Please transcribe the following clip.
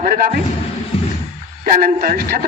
गावे. त्यानंतर छत्रपती.